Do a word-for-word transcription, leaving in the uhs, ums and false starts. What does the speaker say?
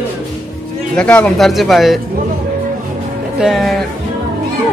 Zaka kum thar chibai.